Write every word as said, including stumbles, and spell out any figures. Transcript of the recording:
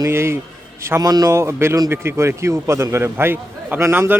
উনি এই সামান্য বেলুন বিক্রি করে কি উৎপাদন করে। ভাই, আপনার নাম জানেন?